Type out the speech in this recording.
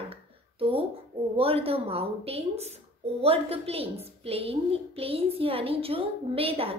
तो over the mountains, over the plains, plains यानी जो मैदान।